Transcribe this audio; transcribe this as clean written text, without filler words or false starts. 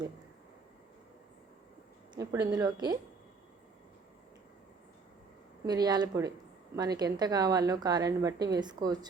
ఇప్పుడు ఇందులోకి మిరియాల పొడి మనకి ఎంత కావాలో కారాన్ని బట్టి వేసుకోవచ్చు.